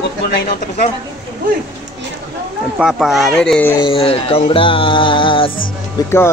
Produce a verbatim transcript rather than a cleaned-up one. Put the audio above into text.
Mo na hinong tapos. And Papa, ready. Congrats. Because